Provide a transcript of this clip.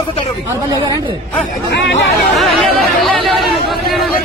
ಅವ್ರ ಬಲ್ಲಿ ಹೋಗ್ಯಾರೇನ್ರಿ?